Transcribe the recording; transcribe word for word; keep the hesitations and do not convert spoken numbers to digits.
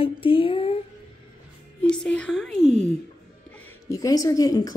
There. You say hi. You guys are getting close.